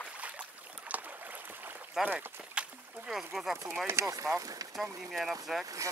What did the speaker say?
Darek, uwiąż go za cumę i zostaw. Wciągnij mnie na brzeg i